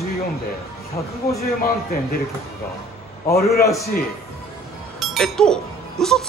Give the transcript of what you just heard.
14で150万点出る曲があるらしい。嘘つ。